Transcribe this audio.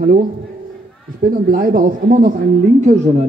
Hallo, ich bin und bleibe auch immer noch ein linker Journalist.